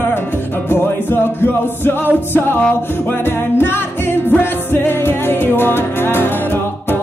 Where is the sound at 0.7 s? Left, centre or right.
Left.